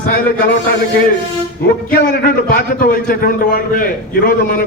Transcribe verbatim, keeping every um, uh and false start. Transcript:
స్థాయిలో గెలవటానికి ముఖ్యమైనటువంటి బాధ్యత వహించేటువంటి వాళ్ళమే ఈరోజు మనం.